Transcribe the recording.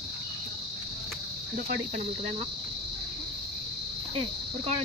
இந்த கார்டு இப்போ நம்மளுக்கு வேணாம். ஒரு கார்டு.